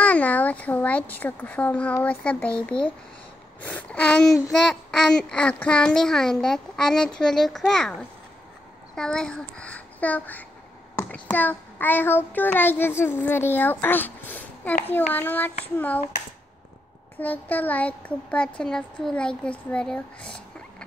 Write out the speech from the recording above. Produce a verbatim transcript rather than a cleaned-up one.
With a white sugar from her with a baby, and the, and a crown behind it, and it's really a crown. So I so so I hope you like this video. If you wanna watch more, click the like button if you like this video.